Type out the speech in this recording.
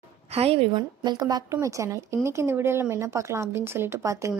Hi everyone, welcome back to my channel. இன்றைக்கி இந்த வீடியோவில் நம்ம என்ன பார்க்கலாம் அப்படின்னு சொல்லிட்டு பார்த்தீங்கன்னா,